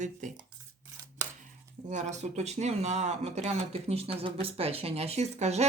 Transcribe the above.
Йти. Зараз уточнив на матеріально-технічне забезпечення. Шістка.